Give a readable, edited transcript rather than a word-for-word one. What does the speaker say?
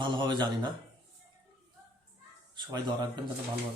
ভালোভাবে জানি না। সবাই দোয়া রাখবেন যাতে ভালোভাবে।